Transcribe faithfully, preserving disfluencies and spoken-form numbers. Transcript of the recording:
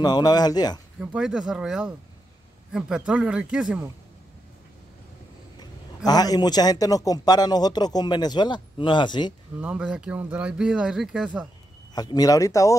No, una vez al día. Es un país desarrollado. En petróleo riquísimo. Ajá, y mucha gente nos compara a nosotros con Venezuela. No es así. No, hombre, aquí en Honduras hay vida, hay riqueza. Mira ahorita vos.